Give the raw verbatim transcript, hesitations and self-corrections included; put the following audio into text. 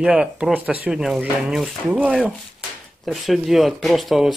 Я просто сегодня уже не успеваю это все делать. Просто вот.